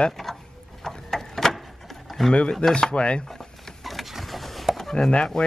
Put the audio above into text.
And move it this way. And that way.